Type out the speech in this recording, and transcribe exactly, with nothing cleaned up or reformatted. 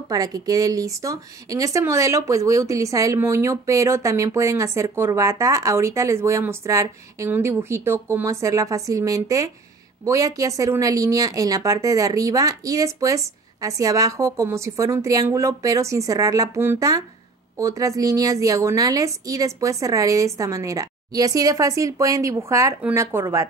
Para que quede listo. En este modelo pues voy a utilizar el moño, pero también pueden hacer corbata. Ahorita les voy a mostrar en un dibujito cómo hacerla fácilmente. Voy aquí a hacer una línea en la parte de arriba y después hacia abajo como si fuera un triángulo, pero sin cerrar la punta. Otras líneas diagonales y después cerraré de esta manera. Y así de fácil pueden dibujar una corbata.